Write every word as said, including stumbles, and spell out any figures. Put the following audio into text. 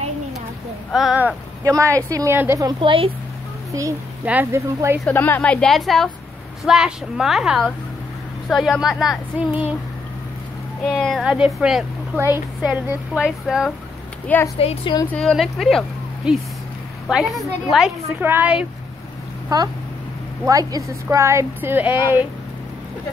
Uh, you might see me in a different place. See, that's a different place. Cause I'm at my dad's house slash my house. So you might not see me in a different place instead of this place. So yeah, stay tuned to the next video. Peace. Like, like, subscribe, huh? Like and subscribe to a.